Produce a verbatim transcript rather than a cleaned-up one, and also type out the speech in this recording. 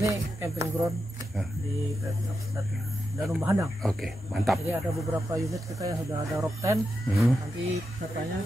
Ini camping ground di Danum Bahandang. Oke, mantap. Jadi ada beberapa unit kita yang sudah ada rope tent. Hmm. Nanti katanya.